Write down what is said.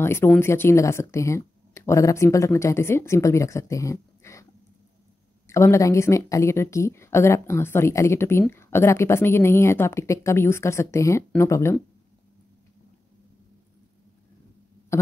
Stones या chain लगा सकते हैं, और अगर आप सिंपल रखना चाहें तो इसे सिंपल भी रख सकते हैं। अब हम लगाएंगे इसमें एलिगेटर की, अगर आप sorry alligator pin, अगर आपके पास में ये नहीं है तो आप टिक टेक का भी यूज़ कर सकते हैं, नो प्रॉब्लम। अब